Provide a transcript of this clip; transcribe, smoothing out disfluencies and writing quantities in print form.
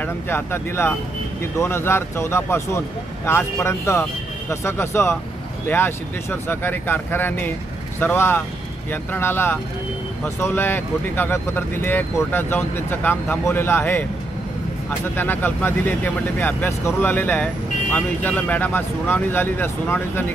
मॅडमच्या हातात दिला की 2014पासून आजपर्यंत कसं कसं ह्या सिद्धेश्वर सहकारी कारखान्याने सर्व यंत्रणाला फसवलं आहे, खोटी कागदपत्र दिले आहे, कोर्टात जाऊन त्यांचं काम थांबवलेलं आहे, असं त्यांना कल्पना दिली. ते म्हटले मी अभ्यास करू लागलेला आहे. आम्ही विचारलं मॅडम आज सुनावणी झाली, त्या सुनावणीचा